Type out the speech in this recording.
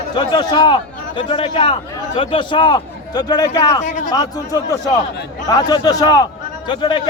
1400, 14 টাকা, 1400, 14 টাকা, 5 1400, 5 1400, 14 টাকা।